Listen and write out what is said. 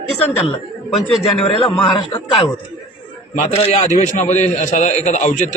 दिसन त्यांना 25 जानेवारीला महाराष्ट्रात काय होतं. मात्र या अधिवेशनामध्ये साधा एखादा औचित्य.